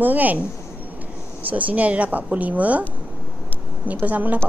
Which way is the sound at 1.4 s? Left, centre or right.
Right.